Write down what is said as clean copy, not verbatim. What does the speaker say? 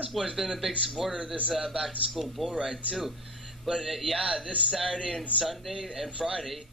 Boy's been a big supporter of this back to school bull ride too. But yeah, this Saturday and Sunday and Friday.